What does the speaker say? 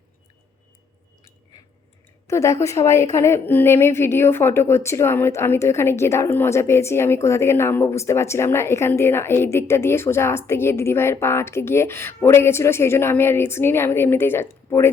তো দেখো সবাই এখানে নেমে ভিডিও ফটো করছিল। আমি তো এখানে গিয়ে দারুণ মজা পেয়েছি। আমি কোথা থেকে নামবো বুঝতে পারছিলাম না। এখান দিয়ে না, এই দিকটা দিয়ে সোজা আসতে গিয়ে দিদিভাইয়ের পা আটকে গিয়ে পড়ে গেছিলো, সেই জন্য আমি আর রিস্ক নিইনি। আমি তো এমনিতেই পড়ে।